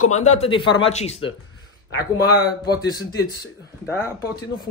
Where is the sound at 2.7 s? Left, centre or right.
Centre.